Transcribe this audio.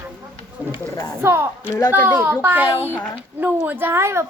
สมัยโบราณ สอบ หรือเราจะดีดลูกแก้วคะ หนูจะให้แบบ